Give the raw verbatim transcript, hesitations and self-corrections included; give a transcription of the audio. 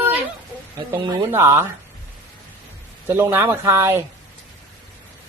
ไปตรงนู้นเหรอ จะลงน้ำกับใคร?